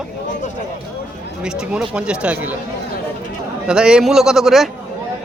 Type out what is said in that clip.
মিষ্টি কুমড়ো 50 টাকা কিলো। দাদা, এই মূলো কত করে?